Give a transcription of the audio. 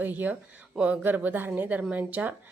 व गर्भधारणेदरम्यानच्या.